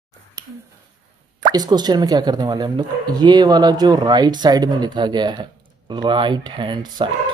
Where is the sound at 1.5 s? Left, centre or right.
Centre.